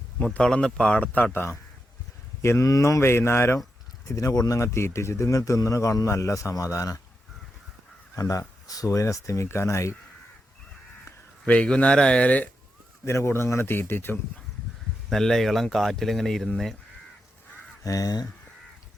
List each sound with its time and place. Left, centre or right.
0.3 s speech: centre; by 2.6 s left
2.6 s speech: left
3.0 s speech: left
4.1 s speech: left
8.1 s speech: left
8.9 s speech: left
11.4 s speech: centre
13.1 s speech: left
15.1 s speech: centre
17.8 s speech: left